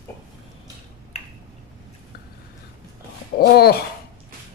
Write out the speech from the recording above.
Oh.